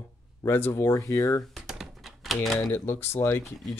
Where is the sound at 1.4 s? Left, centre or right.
Centre.